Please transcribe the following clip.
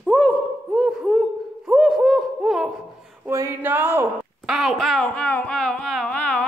Woo, woo, woo, woo, woo, woo. Wait, no. Ow, ow, ow, ow, ow, ow.